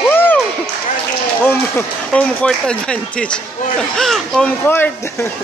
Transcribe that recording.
Woo! Home court advantage. Home court.